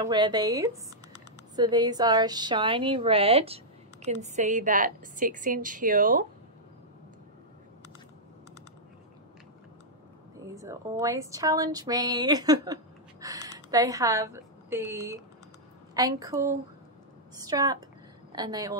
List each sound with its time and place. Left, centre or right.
0.0 s a woman's voice: centre
10.4 s a woman's voice: centre